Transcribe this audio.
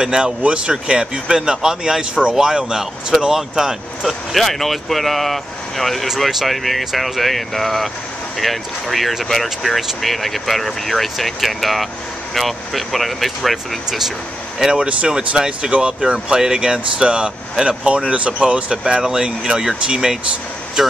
And now Worcester camp. You've been on the ice for a while now. It's been a long time. Yeah, you know, but it was really exciting being in San Jose, and again, every year is a better experience for me, and I get better every year, I think. And you know, but it makes me ready for this year. And I would assume it's nice to go out there and play it against an opponent as opposed to battling, you know, your teammates during.